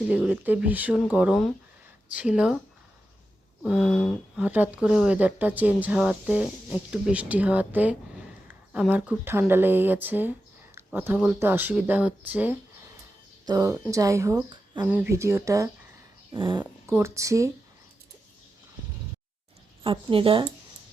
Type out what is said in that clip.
শিলিগুড়িতে ভীষণ গরম ছিল। হঠাৎ করে ওয়েদারটা চেঞ্জ হওয়াতে, একটু বৃষ্টি হওয়াতে আমার খুব ঠান্ডা লেগে গেছে, কথা বলতে অসুবিধা হচ্ছে। তো যাই হোক, আমি ভিডিওটা করছি, আপনারা।